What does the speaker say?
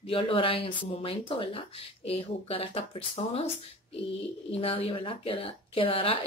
Dios lo hará en su momento, ¿verdad? Juzgar a estas personas y nadie, ¿verdad?, quedará.